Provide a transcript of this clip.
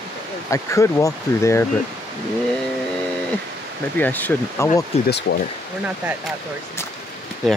I could walk through there, but maybe I shouldn't. I'll walk through this water. We're not that outdoorsy. There.